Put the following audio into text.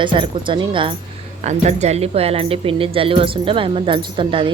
ఒకసారి కూర్చొని ఇంకా అంతా జల్లిపోయాలండి. పిండి జల్లి వస్తుంటే మా అమ్మ దంచుతుంటుంది.